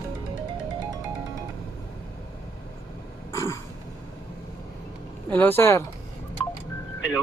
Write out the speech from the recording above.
Hello, sir. Hello.